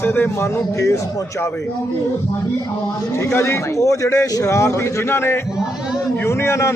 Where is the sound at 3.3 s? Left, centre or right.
Left.